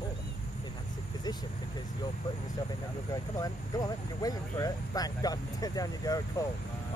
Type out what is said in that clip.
In that position, because you're putting yourself in and you're going, come on, come on, you're waiting for it, bang, done, down you go, call.